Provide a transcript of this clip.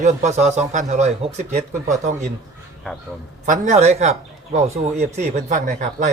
ยนพศ2567คุณพ่อทองอิน ครับผม ฝันแนวไหนครับเว้าสู่ FC เพิ่นฟังหน่อยครับไล่